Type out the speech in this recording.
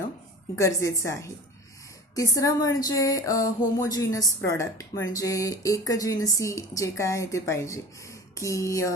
गरजेचं आहे. तिसरं म्हणजे होमोजिनस प्रॉडक्ट, म्हणजे एकजिनसी जे काय आहे ते पाहिजे की.